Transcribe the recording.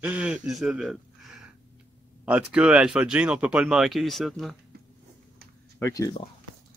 Ici, man. En tout cas, Alpha Jean, on peut pas le manquer ici, là. Ok, bon.